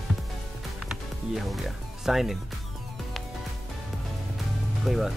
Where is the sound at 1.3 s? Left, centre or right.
Centre.